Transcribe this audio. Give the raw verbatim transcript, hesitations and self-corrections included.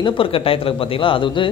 இனப்பெருக்க டயத்தில் பார்த்தீங்கன்னா அது வந்து.